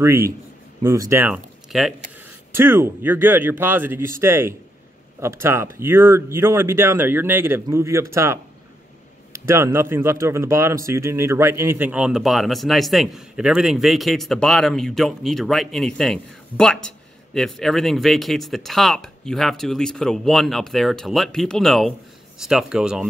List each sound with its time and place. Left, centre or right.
0.0 s speech: centre